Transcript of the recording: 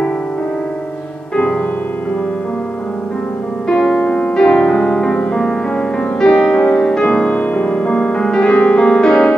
(no speech)